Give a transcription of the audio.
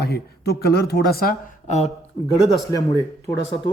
आहे तो कलर थोडासा गडद असल्यामुळे थोडासा तो.